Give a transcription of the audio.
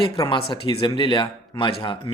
कार्यक्रमासाठी जमलेल्या माझ्या.